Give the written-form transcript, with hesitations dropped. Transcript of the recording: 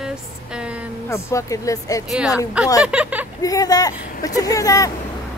And her bucket list at 21. You hear that? But you hear that?